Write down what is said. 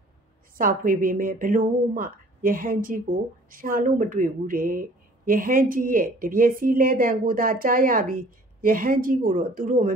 စောက်ဖွေပေမဲ့ဘလို့မှရဟန်းကြီးကိုရှာလို့မတွေ့ဘူးတဲ့။ရဟန်းကြီးရဲ့တံမြက်စည်းလှည်းသံကိုသာကြားရပြီးရဟန်းကြီးကိုတော့သူတို့မ